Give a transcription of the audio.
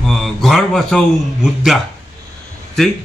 घर बचाउ मुद्दा चाहिँ।